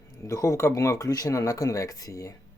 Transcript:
Духовка була включена на конвекції.